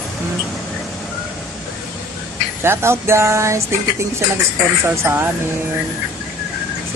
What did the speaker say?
Shout out, guys. Thank you, thank you sa nag-sponsor sa amin.